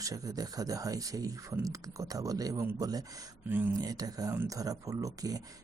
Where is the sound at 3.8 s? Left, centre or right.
Right.